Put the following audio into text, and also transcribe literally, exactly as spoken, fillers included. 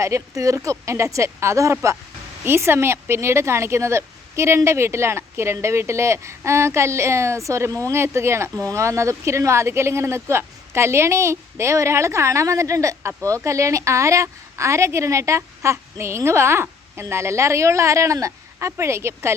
കാര്യം തീർക്കും എന്റെ അച്ഛൻ, അത് ഉറപ്പാ. ഈ സമയം പിന്നീട് കാണിക്കുന്നത് കിരണിന്റെ വീട്ടിലാണ്. കിരണിന്റെ വീട്ടിൽ കല്ല് സോറി മൂങ്ങ എത്തുകയാണ്. മൂങ്ങ വന്നതും കിരൺ വാതിക്കൽ ഇങ്ങനെ നിൽക്കുക. കല്യാണി, ദേ ഒരാൾ കാണാൻ വന്നിട്ടുണ്ട്. അപ്പോൾ കല്യാണി, ആരാ ആരാ കിരണേട്ടാ? ഹാ, നീങ്ങ് വാ, എന്നാലല്ലേ അറിയുള്ളൂ ആരാണെന്ന്. അപ്പോഴേക്കും.